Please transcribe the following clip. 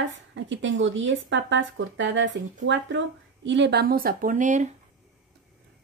Aquí tengo 10 papas cortadas en 4 y le vamos a poner